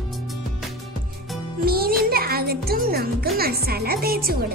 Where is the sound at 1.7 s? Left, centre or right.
Right.